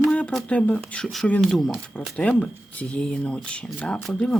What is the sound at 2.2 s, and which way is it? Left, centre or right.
Speech, centre.